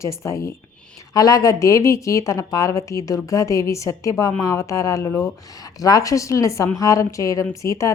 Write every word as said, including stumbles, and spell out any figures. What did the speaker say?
చేస్తాయి. అలాగా దేవికి తన పార్వతి, దుర్గాదేవి, సత్యభామ అవతారాలలో రాక్షసుల్ని సంహారం చేయడం, సీతా.